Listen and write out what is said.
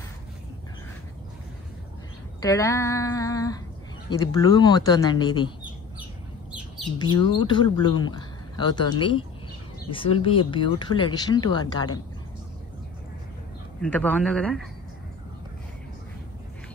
Ta-da! ఇది Bloom అవుతోందండి. ఇది beautiful Bloom అవుతోంది. This will be a beautiful addition to our garden. ఎంత బాగుందో కదా.